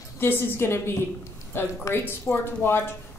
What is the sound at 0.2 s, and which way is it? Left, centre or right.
Speech, left.